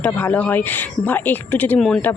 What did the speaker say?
ভালো হয় বা একটু যদি মনটা।